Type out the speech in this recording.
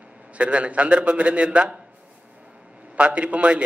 சரிதானே? சந்தர்ப்பம் இருந்திருந்தா பார்த்திருப்போமா இல்லையா?